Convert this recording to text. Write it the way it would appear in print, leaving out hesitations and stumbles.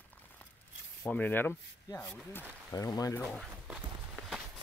Want me to net them? Yeah, we do. I don't mind at all.